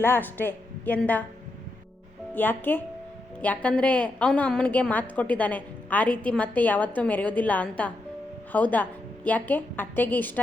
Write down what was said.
ಅಷ್ಟೇ ಎಂದ. ಯಾಕೆ? ಯಾಕಂದರೆ ಅವನು ಅಮ್ಮನಿಗೆ ಮಾತು ಕೊಟ್ಟಿದ್ದಾನೆ, ಆ ರೀತಿ ಮತ್ತೆ ಯಾವತ್ತೂ ಮೆರೆಯೋದಿಲ್ಲ ಅಂತ. ಹೌದಾ? ಯಾಕೆ, ಅತ್ತೆಗೆ ಇಷ್ಟ?